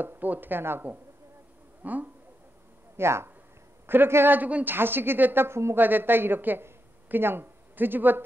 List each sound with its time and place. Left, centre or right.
0.0 s a woman's voice: right
1.8 s speech: right
3.0 s a woman's voice: right
4.6 s a woman's voice: right
5.8 s a woman's voice: right